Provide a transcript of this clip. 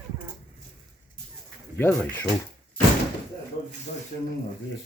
Я зайшов. Дальше не надо.